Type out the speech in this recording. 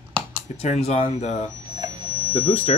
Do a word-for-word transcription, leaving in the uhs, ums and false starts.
It turns on the, the booster.